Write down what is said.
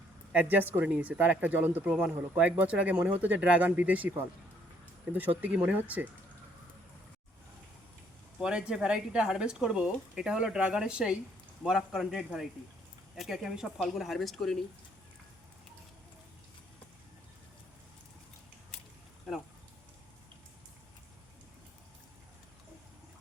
Adjust করে নিয়েছে, তার একটা জ্বলন্ত প্রমাণ হলো। কয়েক বছর আগে মনে হতো যে ড্রাগন বিদেশি ফল, কিন্তু সত্যি কি মনে হচ্ছে? পরের যে ভ্যারাইটিটা হারভেস্ট করব এটা হলো ড্রাগনের সেই মরাক্কান রেড ভ্যারাইটি। একে একে আমি সব ফলগুলো হারভেস্ট করে নিই। কেন?